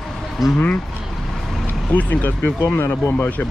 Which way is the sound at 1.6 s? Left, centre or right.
Left.